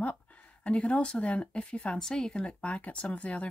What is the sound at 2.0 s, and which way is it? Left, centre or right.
Speech, centre.